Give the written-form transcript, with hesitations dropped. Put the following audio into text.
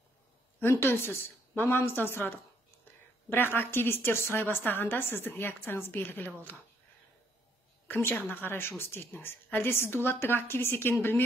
Үн-түнсіз. Мамамыздан сұрадық. Бірақ активистер сұрай бастағанда сіздің реакцияңыз белгілі болды. Кім жағына қарай жұмыс істейтініңіз. Әлде сіз Дулаттың активист екенін білмедіңіз?